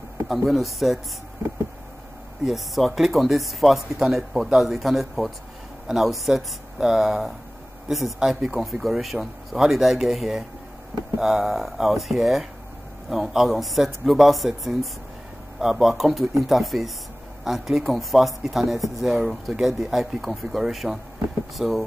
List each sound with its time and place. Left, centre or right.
0.5 s speech: centre
2.4 s speech: centre